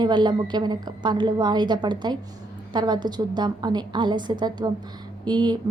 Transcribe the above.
వల్ల ముఖ్యమైన పనులు వాయిదా పడతాయి. తర్వాత చూద్దాం అనే ఆలస్యతత్వం ఈ.